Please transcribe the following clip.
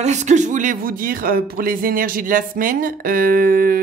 Voilà ce que je voulais vous dire pour les énergies de la semaine.